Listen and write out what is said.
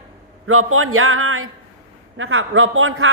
เราป้อนยาให้ นะครับเราป้อนข้าว